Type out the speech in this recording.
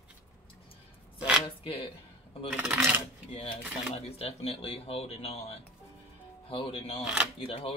So let's get a little bit more. Yeah, somebody's definitely holding on. Holding on. Either holding